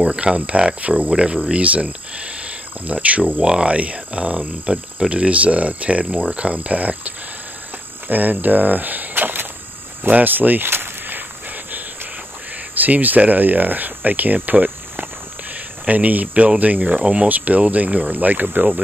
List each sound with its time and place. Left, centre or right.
0.0 s speech: right
10.7 s a sound: right
12.7 s speech: right
15.5 s cricket: right
17.3 s speech: right